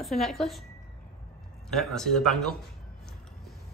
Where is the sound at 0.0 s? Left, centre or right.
Centre.